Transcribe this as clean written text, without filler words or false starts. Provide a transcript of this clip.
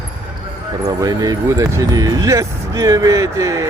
Пробийний буде чи ні? Єсть, Віті!